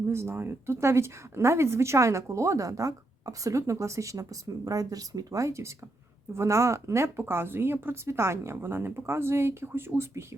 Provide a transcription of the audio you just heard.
Не знаю. Тут навіть звичайна колода, так, абсолютно класична Райдер Сміт Вайтівська, вона не показує процвітання, вона не показує якихось успіхів.